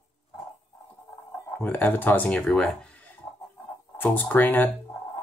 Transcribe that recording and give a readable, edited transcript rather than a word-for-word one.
With advertising everywhere. Full screen it.